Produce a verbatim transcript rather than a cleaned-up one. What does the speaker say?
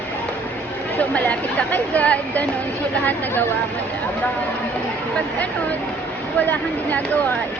So, malapit ka kay God, ganun. So, lahat nagawa mo na. Pag ano, wala kang ginagawa,